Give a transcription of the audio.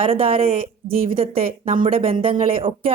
വിചാരധാരയെ, ജീവിതത്തെ, നമ്മുടെ ബന്ധങ്ങളെ ഒക്കെ.